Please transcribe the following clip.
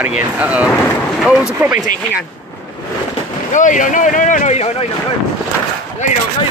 Again. Uh-oh. Oh, it's a propane tank. Hang on. No, you don't. No, no, no, no, you don't. No, you don't. No, you don't. No, you